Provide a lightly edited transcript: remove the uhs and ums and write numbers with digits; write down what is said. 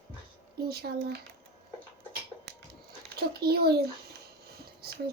İnşallah. Çok iyi oyun. Sanki.